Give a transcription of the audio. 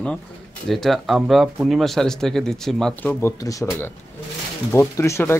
যেটা আমরা পূর্ণিমা শাড়িজ থেকে দিচ্ছি মাত্র 3200 টাকা। 3200 টাকা।